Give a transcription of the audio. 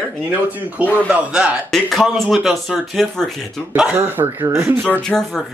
And you know what's even cooler about that? It comes with a certificate. Certificate. Certificate.